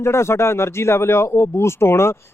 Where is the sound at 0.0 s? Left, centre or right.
Left.